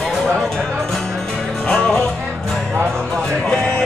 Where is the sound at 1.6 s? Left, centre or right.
Centre.